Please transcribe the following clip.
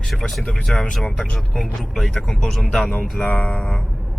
Się właśnie dowiedziałem, że mam tak rzadką grupę i taką pożądaną dla